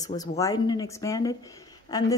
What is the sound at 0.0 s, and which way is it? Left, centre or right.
A woman's voice, centre.